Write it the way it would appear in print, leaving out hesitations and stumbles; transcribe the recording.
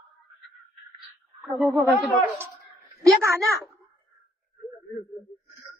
快快快快，别赶呢！